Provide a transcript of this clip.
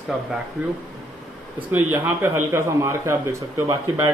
इसका back view, इसमें यहाँ पे हल्का सा मार्क है, आप देख सकते हो। बाकी बैट।